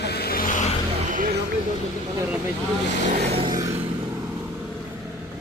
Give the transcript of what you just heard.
Ramai.